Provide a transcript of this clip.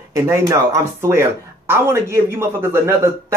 And they know, I'm swearing. I want to give you motherfuckers another.